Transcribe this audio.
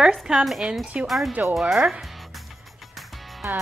First come into our door.